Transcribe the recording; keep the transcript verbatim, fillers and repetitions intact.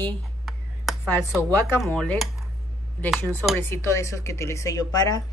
Falso guacamole. Le eché un sobrecito de esos que utilizo yo para.